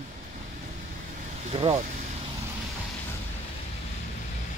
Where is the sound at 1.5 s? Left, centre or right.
Right.